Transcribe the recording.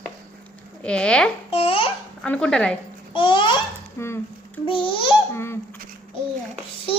ఏ అనుకుంటారా? A B C.